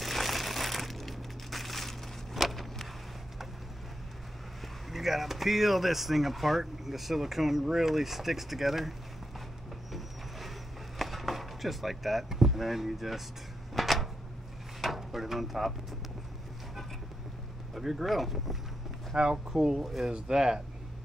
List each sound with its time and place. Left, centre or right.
0.0 s crushing: centre
4.8 s speech: centre
11.0 s speech: centre
13.7 s a sound: centre
17.7 s speech: centre
19.1 s speech: centre
19.8 s speech: centre
20.1 s speech: centre